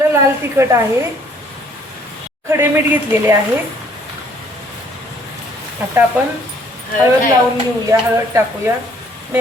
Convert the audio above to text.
लाल तिखट आहे, खडे मीठ घेतलेले आहे. आता आपण हळद लावून घेऊया, हळद टाकूया.